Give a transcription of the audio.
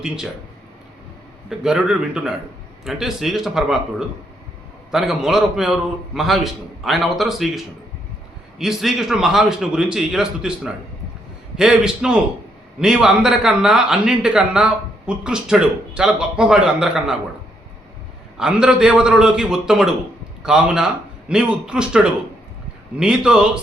స్తుతించాడు. అంటే గరుడు వింటున్నాడు. అంటే శ్రీకృష్ణ పరమాత్ముడు తనకి మూల రూపం ఎవరు? మహావిష్ణువు. ఆయన అవతారం శ్రీకృష్ణుడు. ఈ శ్రీకృష్ణుడు మహావిష్ణువు గురించి ఇలా స్తుతిస్తున్నాడు. హే విష్ణువు, నీవు అందరికన్నా అన్నింటికన్నా ఉత్కృష్టుడు, చాలా గొప్పవాడు అందరికన్నా కూడా, అందరు దేవతలలోకి ఉత్తముడువు. కావున నీవు ఉత్కృష్టుడువు. నీతో